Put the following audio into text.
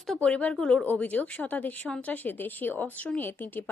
পরিবারগুলোর অভিযোগ, শতাধিক সন্ত্রাসী দেশি অস্ত্র নিয়ে তিনটি